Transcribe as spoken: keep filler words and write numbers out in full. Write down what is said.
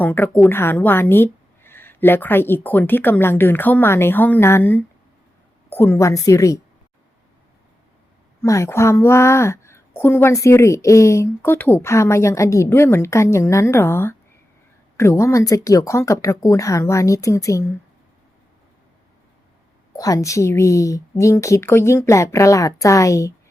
ของตระกูลหานวานิช และใครอีกคนที่กำลังเดินเข้ามาในห้องนั้น คุณวันสิริ หมายความว่า คุณวันสิริเองก็ถูกพามายังอดีตด้วยเหมือนกันอย่างนั้นหรอ หรือว่ามันจะเกี่ยวข้องกับตระกูลหานวานิชจริง ๆ ขวัญชีวียิ่งคิดก็ยิ่งแปลกประหลาดใจ